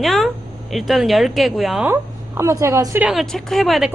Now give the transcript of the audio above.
일단은 10개고요. 한번 제가 수량을 체크해봐야 될